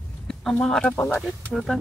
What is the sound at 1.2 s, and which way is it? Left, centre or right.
Speech, centre.